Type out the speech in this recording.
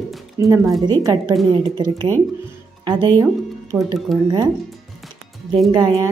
இந்த மாதிரி கட் பண்ணி எடுத்திருக்கேன், அதையும் போட்டுக்கோங்க. வெங்காயம்.